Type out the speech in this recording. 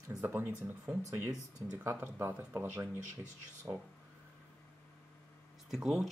Из дополнительных функций есть индикатор даты в положении 6 часов. Стекло.